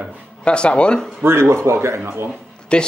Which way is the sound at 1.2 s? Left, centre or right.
Right.